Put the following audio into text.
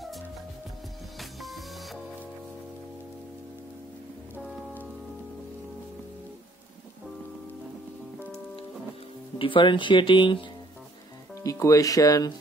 Differentiating equation.